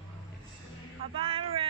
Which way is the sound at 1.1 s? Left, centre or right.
Centre.